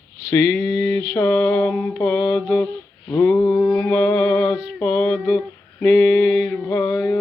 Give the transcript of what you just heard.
শ্রী সম্পদ ভূমাস্পদ নির্ভয়।